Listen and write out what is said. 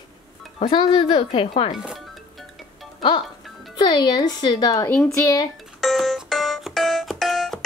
好像是这个可以换哦，最原始的音阶。